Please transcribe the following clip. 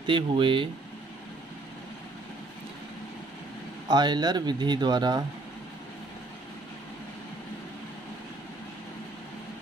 हुए आयलर विधि द्वारा।